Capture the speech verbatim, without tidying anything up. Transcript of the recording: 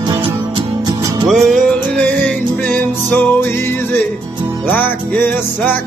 Well, it ain't been so easy, but I guess I